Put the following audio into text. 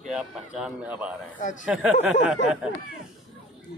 कि आप पहचान में अब आ रहे हैं। अच्छा।